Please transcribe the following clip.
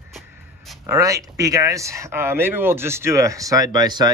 All right, you guys, maybe we'll just do a side-by-side.